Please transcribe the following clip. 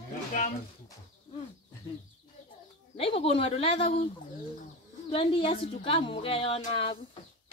Na ivo kũnwa tũletha vu. 20 years to come mũkeyona vu.